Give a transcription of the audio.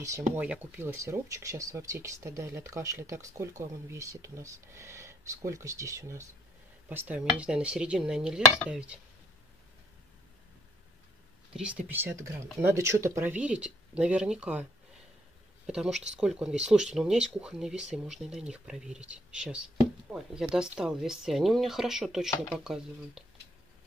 Ой, я купила сиропчик сейчас в аптеке Стодаль от кашля. Так, сколько он весит у нас? Сколько здесь у нас? Поставим, я не знаю, на середину, наверное, нельзя ставить. 350 грамм. Надо что-то проверить наверняка. Потому что сколько он весит. Слушайте, ну у меня есть кухонные весы, можно и на них проверить. Сейчас. Ой, я достал весы. Они у меня хорошо точно показывают.